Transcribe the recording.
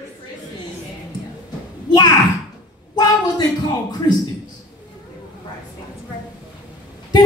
Why? Why were they called Christians? They